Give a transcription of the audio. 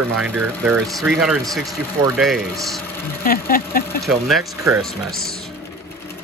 Reminder, there is 364 days till next Christmas.